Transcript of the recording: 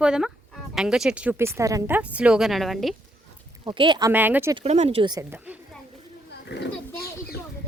పోదామా? మ్యాంగో చెట్టు చూపిస్తారంట, స్లోగా నడవండి. ఓకే, ఆ మ్యాంగో చెట్టు కూడా మనం చూసేద్దాం.